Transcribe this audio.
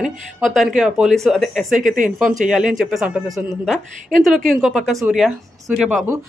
మొత్తానికి పోలీసు అదే ఎస్ఐకి అయితే ఇన్ఫార్మ్ చేయాలి అని చెప్పేసి అంటుంది సునంద. ఇంతలోకి ఇంకో పక్క సూర్యబాబు.